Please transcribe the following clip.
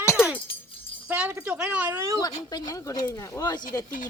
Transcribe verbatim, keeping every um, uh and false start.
ไปเอากระจกให้หน่อยเร็ว มึงเป็นหยังก็เลยนะโอ้ยสิได้ตี